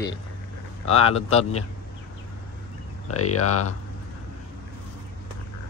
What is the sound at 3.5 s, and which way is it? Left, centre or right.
Speech, left.